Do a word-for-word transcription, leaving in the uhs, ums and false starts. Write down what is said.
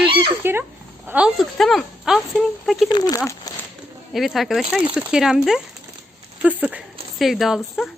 Yusuf Kerem? Aldık, tamam. Al, senin paketin burada. Al. Evet arkadaşlar, Yusuf Kerem de fıstık sevdalısı.